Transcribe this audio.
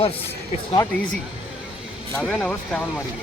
It's not easy. 11 hours travel ಮಾಡಿದ್ವಿ.